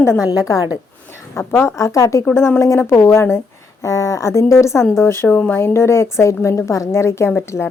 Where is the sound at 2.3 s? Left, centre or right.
Left.